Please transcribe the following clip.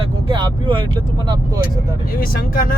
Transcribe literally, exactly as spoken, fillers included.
કોકે આપ્યું હોય એટલે તું મને આપતો હોય છે તારે. એવી શંકા ના.